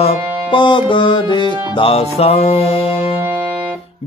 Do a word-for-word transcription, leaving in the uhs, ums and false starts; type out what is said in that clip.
प ग रे धा सा।